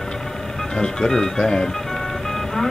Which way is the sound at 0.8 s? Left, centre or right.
Centre.